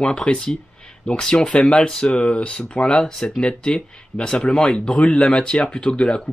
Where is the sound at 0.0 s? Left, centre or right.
Left.